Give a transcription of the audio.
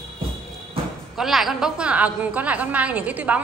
Con lại con bốc, con lại con mang những cái túi bóng.